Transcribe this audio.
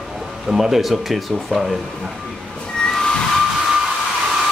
The mother is okay so far. Yeah.